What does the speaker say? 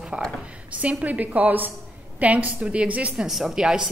Far, simply because thanks to the existence of the